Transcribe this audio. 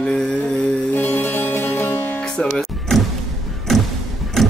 Kısa ve